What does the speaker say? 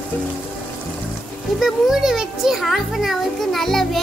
இப்போ மூடி வச்சு ஹாஃப் அன் ஹவருக்கு நல்லா.